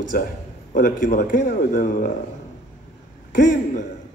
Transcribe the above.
متاح، ولكن راه كاين.